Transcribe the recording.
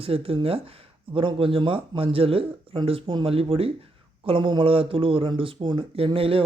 சேர்த்துங்க. அப்புறம் கொஞ்சமாக மஞ்சள், 2 ஸ்பூன் மல்லிப்பொடி, குழம்பு மிளகாத்தூள் ஒரு 2 ஸ்பூனு. எண்ணெயிலே.